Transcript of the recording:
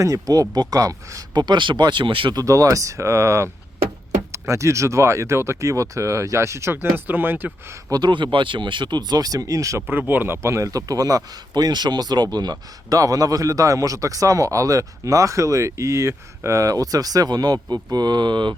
По бокам. По-перше, бачимо, що додалась на DG2 іде отакий от ящичок для інструментів. По-друге, бачимо, що тут зовсім інша приборна панель, тобто вона по-іншому зроблена. Да, вона виглядає може так само, але нахили і оце все воно.